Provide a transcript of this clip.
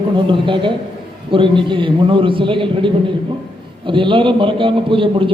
இருக்கணுன்றதுக்காக ஒரு இன்னைக்கு 300 சிலைகள் ரெடி பண்ணியிருக்கோம். அது எல்லாரும் மறக்காமல் பூஜை முடிஞ்ச.